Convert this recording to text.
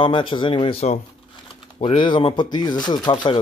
All matches anyway, so what it is, I'm gonna put these, this is the top side of